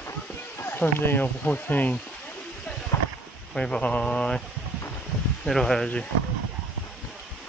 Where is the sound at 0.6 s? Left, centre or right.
Left.